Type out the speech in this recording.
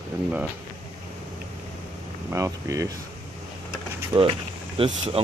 In the mouthpiece. But this